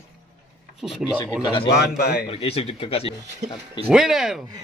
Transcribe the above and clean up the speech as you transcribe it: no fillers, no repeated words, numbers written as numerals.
Sus, wala, wala. One by. Isog jud ka kasi. Winner!